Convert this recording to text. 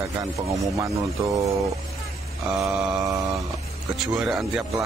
Akan pengumuman untuk kejuaraan tiap kelas.